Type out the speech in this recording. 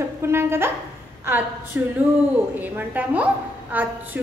చెప్పుకున్నాం కదా, అచ్చులు. ఏమంటాము? అచ్చు.